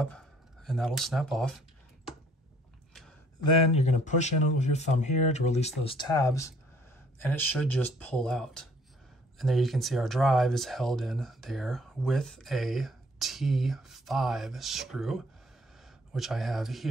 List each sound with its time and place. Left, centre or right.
0.0 s speech: centre
3.4 s speech: centre